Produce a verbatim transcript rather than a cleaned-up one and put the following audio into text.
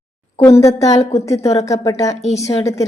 കുന്തത്താൽ കുത്തി തുറക്കപ്പെട്ട ഈശോയുടെ.